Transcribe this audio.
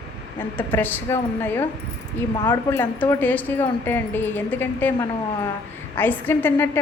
ఎంత ఫ్రెష్గా ఉన్నాయో. ఈ మామిడి పళ్ళు ఎంతో టేస్టీగా ఉంటాయండి. ఎందుకంటే మనం ఐస్ క్రీమ్ తిన్నట్టే.